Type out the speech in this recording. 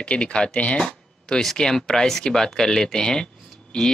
के दिखाते हैं। तो इसके हम प्राइस की बात कर लेते हैं। ये।